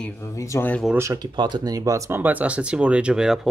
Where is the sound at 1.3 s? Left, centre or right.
Right.